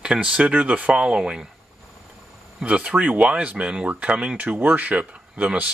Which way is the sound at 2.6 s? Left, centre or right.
Right.